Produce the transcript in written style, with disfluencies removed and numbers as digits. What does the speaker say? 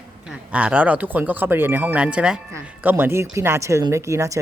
ค่ะ แล้วเราทุกคนก็เข้าไปเรียนในห้องนั้นใช่ไหม ค่ะ ก็เหมือนที่พี่นาเชิญเมื่อกี้เนาะเชิญ